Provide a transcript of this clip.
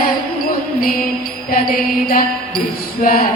വണങ്ങുന്നേൻ തഥൈത വിശ്വ.